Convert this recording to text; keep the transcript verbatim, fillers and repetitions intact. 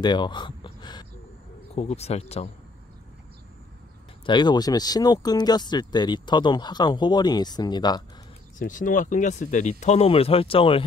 돼요. 고급 설정. 자, 여기서 보시면 신호 끊겼을 때 return home, 하강, hovering이 있습니다. 지금 신호가 끊겼을 때 return home을 설정을.